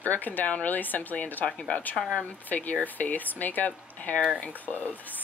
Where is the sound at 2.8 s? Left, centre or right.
Left.